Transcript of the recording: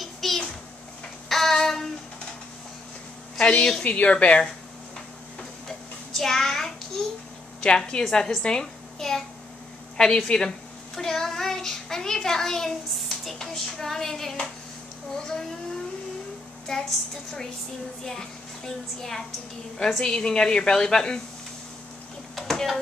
Feed, How do you feed your bear? Jackie. Jackie, is that his name? Yeah. How do you feed him? Put it on your belly and stick your straw in and hold him. That's the three things you have to do. Is he eating out of your belly button? No.